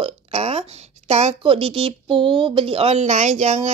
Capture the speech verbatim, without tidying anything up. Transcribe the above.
Ah, takut ditipu beli online, jangan.